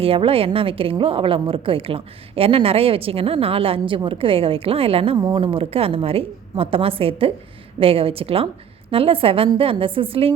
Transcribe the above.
எவ்வளோ எண்ணெய் வைக்கிறீங்களோ அவ்வளோ முறுக்கு வைக்கலாம். எண்ணெய் நிறைய வச்சிங்கன்னா 4-5 முறுக்கு வேக வைக்கலாம். இல்லைன்னா 3 முறுக்கு அந்த மாதிரி மொத்தமாக சேர்த்து வேக வச்சுக்கலாம். நல்லா செவந்து அந்த சிஸ்லிங்.